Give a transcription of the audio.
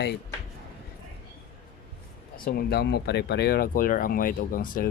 So magdaw mo pare-pareho ra color ang white ug ang silver.